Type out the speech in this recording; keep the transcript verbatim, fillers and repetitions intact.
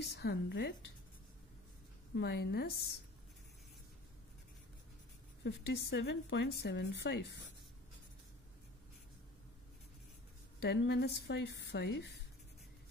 Hundred minus fifty-seven point seven five. ten minus five, five.